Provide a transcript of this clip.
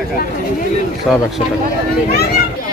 সব 100 টাকা।